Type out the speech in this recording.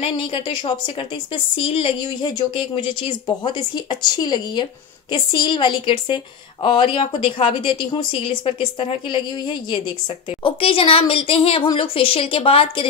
नहीं करते, शॉप से करते। इस पर सील लगी हुई है, जो कि एक मुझे चीज़ बहुत इसकी अच्छी लगी है कि सील वाली किट से। और ये मैं आपको दिखा भी देती हूँ सील इस पर किस तरह की लगी हुई है, ये देख सकते हैं। ओके जनाब, मिलते हैं अब हम लोग फेशियल के बाद कि।